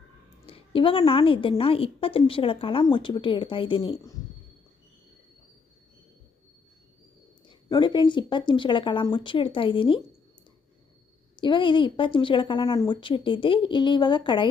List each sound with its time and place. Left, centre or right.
0.4 s a woman's voice: left
7.4 s a woman's voice: centre
11.3 s a woman's voice: centre